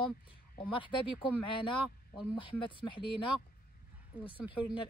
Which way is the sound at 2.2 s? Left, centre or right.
Centre.